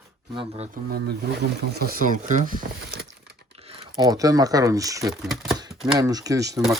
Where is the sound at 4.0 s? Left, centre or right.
Centre.